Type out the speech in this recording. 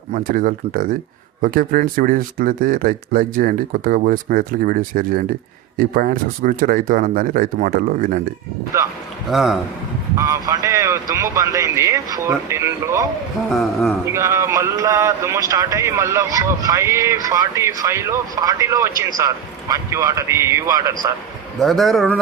మంచి రిజల్ట్ ఉంటుంది. Okay friends, ఈ వీడియో అయితే లైక్ చేయండి. కొత్తగా బోరేసుకునే రైతులకి వీడియో షేర్ చేయండి. ఈ పాయింట్ సక్సెస్ గురించి రైతు ఆనందాన్ని రైతు మాటల్లో వినండి. అంటే దుమ్ము బంద్ అయింది 4:10 లో. ఇక మళ్ళా దుమ్ము స్టార్ట్ అయ్యి మళ్ళా 5:45 లో 40లో వచ్చింది సార్. మంచి వాటర్ ఈ వాటర్ సార్. దగ్గర దగ్గర.